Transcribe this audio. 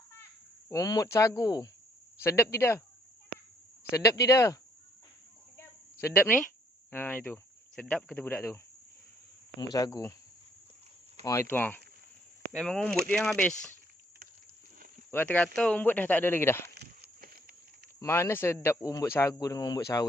Umbut sagu. Sedap tidak? Sedap tidak? Sedap ni? Ha, itu. Sedap kata budak tu. Umbut sagu. Ha, itu ah. Memang umbut dia yang habis. Rata-rata umbut dah tak ada lagi dah. Mana sedap umbut sagu dengan umbut sawit.